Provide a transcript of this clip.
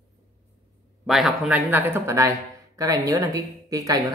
Bài học hôm nay chúng ta kết thúc tại đây. Các em nhớ đăng ký cái kênh của.